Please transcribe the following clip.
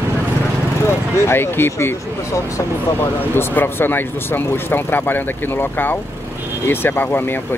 A equipe dos profissionais do SAMU estão trabalhando aqui no local. Esse abarroamento.